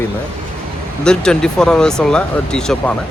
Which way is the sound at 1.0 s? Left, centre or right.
Centre.